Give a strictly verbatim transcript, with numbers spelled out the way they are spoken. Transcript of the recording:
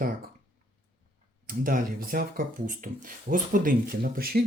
Так. Далі взяв капусту. Господинки, напишіть.